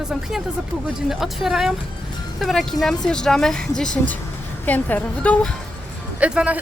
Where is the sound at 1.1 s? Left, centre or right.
Centre.